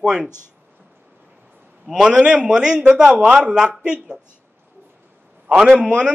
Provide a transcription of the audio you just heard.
Point છે. મનને મલિન થતા વાર લાગતી જ નથી અને મન.